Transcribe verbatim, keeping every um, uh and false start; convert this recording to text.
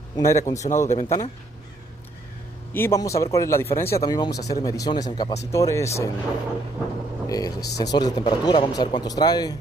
Un aire acondicionado de ventana. Y vamos a ver cuál es la diferencia. También vamos a hacer mediciones en capacitores, en eh, sensores de temperatura. Vamos a ver cuántos trae.